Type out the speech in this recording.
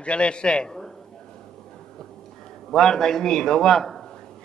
Angeles. Guarda il nido, guarda.